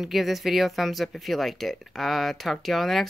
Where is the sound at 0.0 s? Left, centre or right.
Centre.